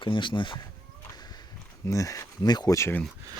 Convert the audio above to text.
Звісно, не хоче він.